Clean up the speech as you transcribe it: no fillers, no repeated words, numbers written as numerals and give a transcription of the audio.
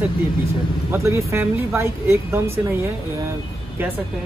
सकती है पीछे। मतलब ये फैमिली बाइक एकदम से नहीं है, कह सकते हैं।